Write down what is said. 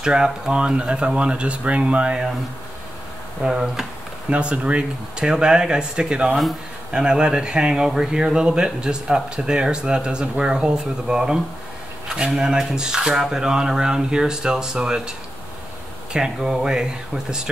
Strap on if I want to just bring my Nelson Rigg tailbag. I stick it on and I let it hang over here a little bit and just up to there so that doesn't wear a hole through the bottom. And then I can strap it on around here still so it can't go away with the strap.